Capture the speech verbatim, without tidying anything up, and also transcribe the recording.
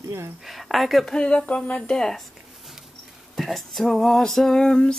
You know. I could put it up on my desk. That's so awesome.